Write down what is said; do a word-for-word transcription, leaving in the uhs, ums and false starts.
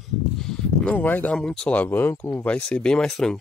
Não vai dar muito solavanco, vai ser bem mais tranquilo.